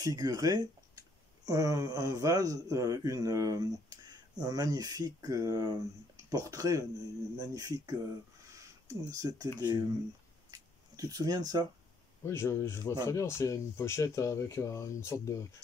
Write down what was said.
Figurait un vase, un magnifique portrait, un magnifique. C'était des. Tu te souviens de ça? Oui, je vois très bien. C'est une pochette avec une sorte de.